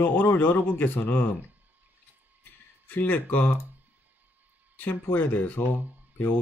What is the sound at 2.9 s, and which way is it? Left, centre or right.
Speech, left.